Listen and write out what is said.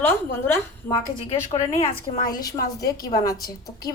বন্ধুরা, মাকে জিজ্ঞেস করে নিই আজকে মা ইলিশ মাছ দিয়ে কি বানাচ্ছে। তো কি।